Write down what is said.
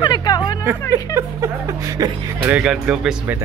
Nagkaon. Regard Lopez.